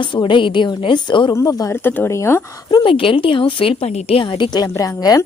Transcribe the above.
ஓட இதயம்னு. ஸோ ரொம்ப வருத்தத்தோடையும் ரொம்ப கெல்ட்டியாகவும் ஃபீல் பண்ணிட்டே ஆதி கிளம்புறாங்க.